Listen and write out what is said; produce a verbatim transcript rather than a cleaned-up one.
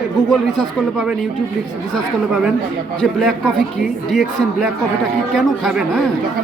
Google research করলে পাবেন, YouTube research করলে পাবেন যে ব্ল্যাক কফি কি, ডিএক্সএন ব্ল্যাক কফিটা কি, কেন খাবেন। হ্যাঁ।